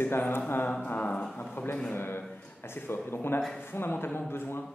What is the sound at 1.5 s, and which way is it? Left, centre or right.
A man's voice, left.